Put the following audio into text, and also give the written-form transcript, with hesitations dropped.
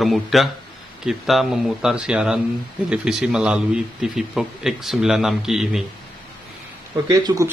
Mempermudah kita memutar siaran televisi melalui TV Box X96Q ini. Oke, cukup.